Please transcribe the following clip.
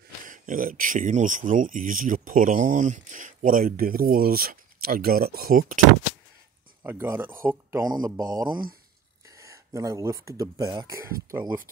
Yeah, that chain was real easy to put on. What I did was I got it hooked. I got it hooked down on the bottom. Then I lifted the back. I lifted